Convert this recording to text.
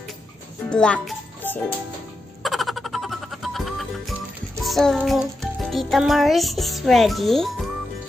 Black too. So, Tita Maris is ready.